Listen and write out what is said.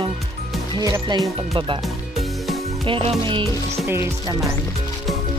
Hirap lang yung pagbaba. Pero may stairs naman.